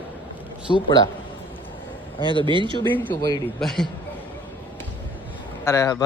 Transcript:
સુપડા. અહીંયા તો બેન્ચું બેન્ચું પડી ભાઈ. અરે.